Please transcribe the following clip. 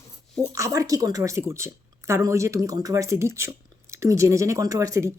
ও আবার কি কন্ট্রোভার্সি করছে? কারণ ওই যে তুমি কন্ট্রোভার্সি দিচ্ছ, তুমি জেনে জেনে কন্ট্রোভার্সি দিচ্ছ।